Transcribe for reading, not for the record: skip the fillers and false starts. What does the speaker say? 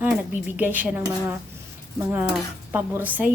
Nagbibigay siya ng mga pabor sa.